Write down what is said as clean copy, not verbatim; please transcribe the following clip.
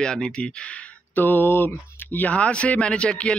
आनी थी। तो यहाँ से मैंने चेक किया।